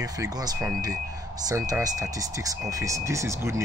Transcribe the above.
Figures from the Central Statistics Office. This is good news.